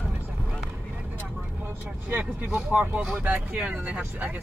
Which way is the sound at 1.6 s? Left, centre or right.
Right.